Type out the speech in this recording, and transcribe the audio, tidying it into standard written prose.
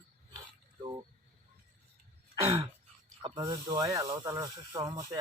তো আপনাদের দোয়ায় আল্লাহ তাআলার অশেষ রহমতে।